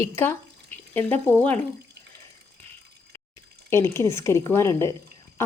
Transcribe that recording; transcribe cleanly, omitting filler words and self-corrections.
ഇക്ക എന്താ പോവാണോ? എനിക്ക് നിസ്കരിക്കുവാനുണ്ട്.